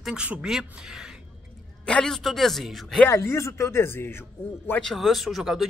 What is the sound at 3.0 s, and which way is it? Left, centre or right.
Speech, left.